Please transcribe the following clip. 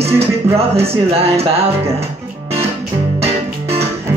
Stupid prophecy lying about God.